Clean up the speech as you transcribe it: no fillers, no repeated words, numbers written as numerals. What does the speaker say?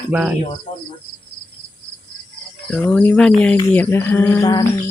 บ้าน โอ้นี่บ้านยายเบียบนะคะ บ้าน